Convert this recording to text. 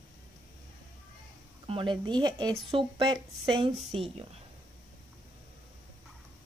Como les dije, es súper sencillo.